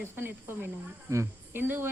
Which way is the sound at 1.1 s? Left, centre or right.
Right.